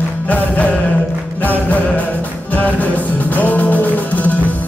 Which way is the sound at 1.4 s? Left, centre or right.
Left.